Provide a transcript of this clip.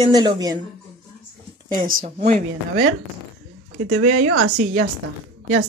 Enciéndelo bien. Eso, muy bien. A ver, que te vea yo. Así, ya está. Ya está.